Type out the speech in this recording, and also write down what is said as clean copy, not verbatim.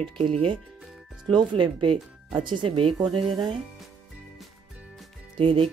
के लिए slow flame पे अच्छे से बेक होने देना है। तो ये देखिए।